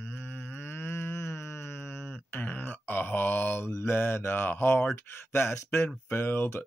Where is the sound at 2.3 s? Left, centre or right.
Left.